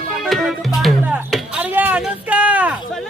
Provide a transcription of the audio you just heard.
வந்து பார்க்கல. அடியே அனுஷ்கா.